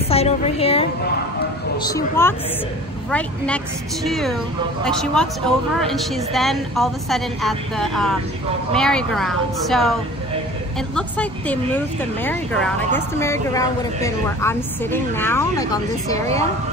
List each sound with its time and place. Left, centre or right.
0.1 s a woman's voice: centre
11.0 s speech: centre